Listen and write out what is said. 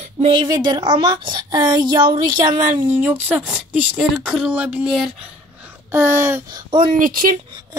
Meyvedir ama yavruyken vermeyin, yoksa dişleri kırılabilir. Onun için.